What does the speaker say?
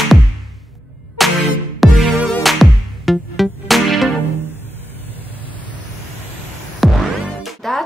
That